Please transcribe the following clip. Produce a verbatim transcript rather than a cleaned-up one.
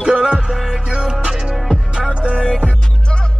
Girl, I thank you. I thank you.